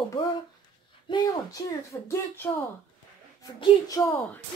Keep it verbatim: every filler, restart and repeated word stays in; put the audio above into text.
Bruh. Man, y'all cheaters. Forget y'all. Forget y'all.